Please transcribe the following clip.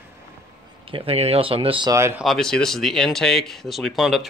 Can't think of anything else on this side. Obviously, this is the intake. This will be plumbed up to